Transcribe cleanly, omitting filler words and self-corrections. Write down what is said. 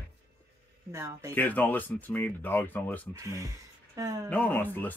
No, they Kids don't listen to me. The dogs don't listen to me. No one wants to listen.